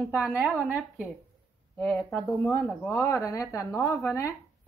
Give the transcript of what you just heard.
Montar nela, né? Porque tá domando agora, né? Tá nova, né?